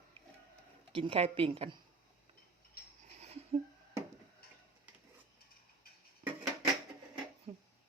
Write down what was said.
กินไข่ปิ้งกัน